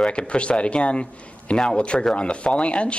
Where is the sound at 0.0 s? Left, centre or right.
Left.